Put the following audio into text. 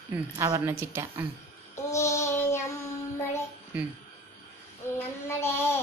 അവർണ്ണ ചിറ്റ. നമ്മുടെ.